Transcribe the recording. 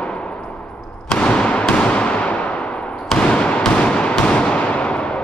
(no speech)